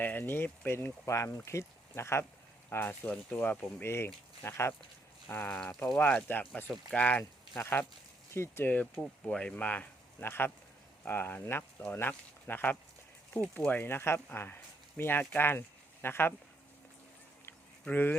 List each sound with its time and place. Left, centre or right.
0.0 s speech: left
7.6 s speech: left
14.3 s a sound: left
15.2 s speech: left
17.8 s speech: left